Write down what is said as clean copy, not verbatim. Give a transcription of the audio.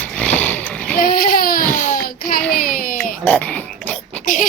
Kha he.